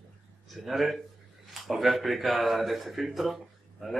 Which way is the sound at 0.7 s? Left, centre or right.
Centre.